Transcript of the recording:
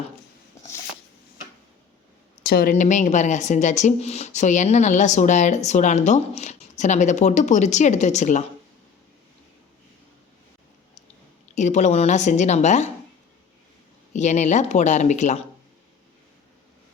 So ரெண்டுமே இங்கே பாருங்கள் செஞ்சாச்சு. ஸோ எண்ணெய் நல்லா சூடானதும் ஸோ நம்ம இதை போட்டு பொரித்து எடுத்து வச்சுக்கலாம். இது போல் ஒன்று ஒன்றா செஞ்சு நம்ம எண்ணெயில் போட ஆரம்பிக்கலாம்.